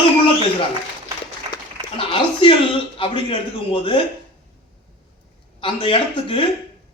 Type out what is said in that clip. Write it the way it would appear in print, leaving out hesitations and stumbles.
உலகம் பேசுகிறாங்க. ஆனால் அரசியல் அப்படிங்கிற எடுத்துக்கும் போது அந்த இடத்துக்கு.